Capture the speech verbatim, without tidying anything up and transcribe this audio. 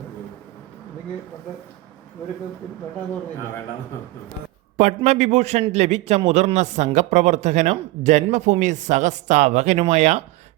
അല്ലെങ്കിൽ പണ്ട് ഇവരൊക്കെ വേണ്ടാന്ന് പറഞ്ഞില്ലേ? പത്മവിഭൂഷൺ ലഭിച്ച മുതിർന്ന സംഘപ്രവർത്തകനും ജന്മഭൂമി സഹസ്ഥാപകനുമായ.